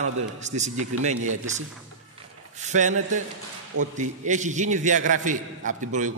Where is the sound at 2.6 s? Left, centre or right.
Right.